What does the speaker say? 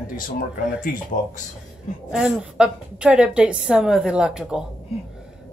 Do some work on the fuse box. And try to update some of the electrical.